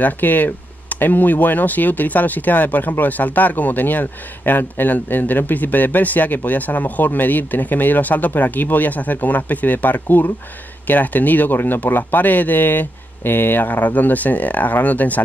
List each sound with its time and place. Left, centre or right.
0.0 s speech: left